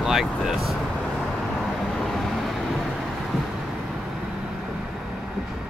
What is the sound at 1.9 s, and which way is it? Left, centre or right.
Vehicle, centre.